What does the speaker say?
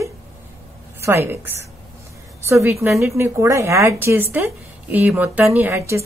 5x. So వీటినన్నిటిని కూడా add చేస్తే, ఈ మొత్తాన్ని యాడ్ చేస్తే.